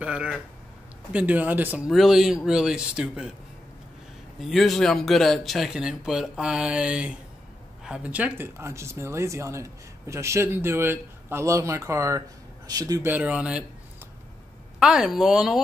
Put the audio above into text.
Better. I did some really, really stupid. And usually I'm good at checking it, but I haven't checked it. I've just been lazy on it, which I shouldn't do it. I love my car. I should do better on it. I am low on oil.